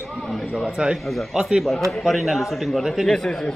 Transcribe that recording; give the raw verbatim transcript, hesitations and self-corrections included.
भन्ने जग्गा छ है। हजुर। अस्ति भर्खर करिनाले सुटिङ गर्दै थियो नि। Yes, yes, yes.